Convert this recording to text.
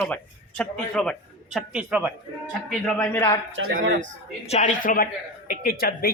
रुपये, 36 रुपये, 36 रुपये, 36 रुपये मेरा, 40 रुपये, 21, 26.